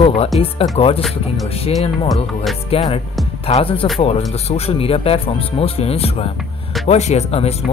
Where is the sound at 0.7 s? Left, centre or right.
Centre.